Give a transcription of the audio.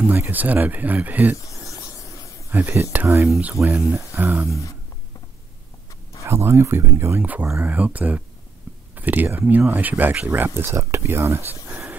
And like I said, I've hit times when, how long have we been going for? I hope the video, you know, I should actually wrap this up, to be honest.